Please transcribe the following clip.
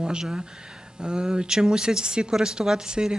Може. Чи мусять всі користуватися.